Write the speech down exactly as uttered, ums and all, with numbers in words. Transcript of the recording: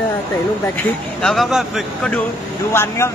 เตะลูก back kick แล้วก็ก็ฝึกก็ดูดูวันครับ